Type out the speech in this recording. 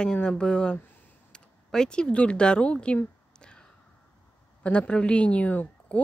Было пойти вдоль дороги по направлению к